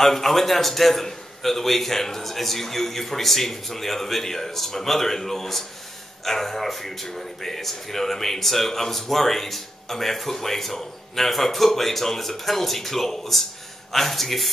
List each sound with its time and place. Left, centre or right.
0.0 s speech: centre